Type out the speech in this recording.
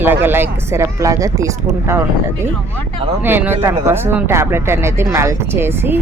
ఇలాగ like syrup లాగా తీసుకుంటూ ఉంటుంది. నేను తన కోసం ట్యాబ్లెట్ అనేది మెల్ట్ చేసి.